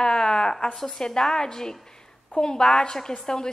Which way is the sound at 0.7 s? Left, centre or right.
Centre.